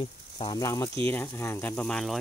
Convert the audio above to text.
3 รังเมื่อกี้นะห่างกันประมาณ100